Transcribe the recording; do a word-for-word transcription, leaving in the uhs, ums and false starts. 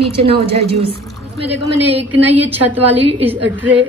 नीचे ना हो जाए जूस। उसमें देखो मैंने एक ना ये छत वाली ट्रे।